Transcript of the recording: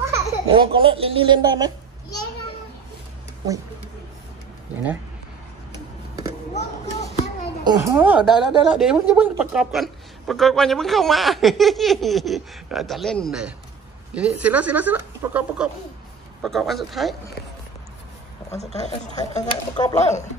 เดี๋ยวก็เล่นลิลลี่เล่นได้ไหม อุ้ย เดี๋ยวนะ โอ้โหได้แล้วได้แล้วเดี๋ยวเพิ่งประกอบกันประกอบกันอย่าเพิ่งเข้ามา เราจะเล่นเลย ทีนี้เสร็จแล้วเสร็จแล้วเสร็จแล้วประกอบประกอบ ประกอบอันสุดท้าย อันสุดท้ายอันสุดท้ายอันสุดท้ายประกอบร่าง